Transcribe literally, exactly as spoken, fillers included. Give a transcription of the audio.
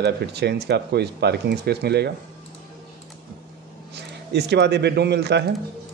Feet छः inch का आपको इस पार्किंग स्पेस मिलेगा। इसके बाद ये बेडरूम मिलता है।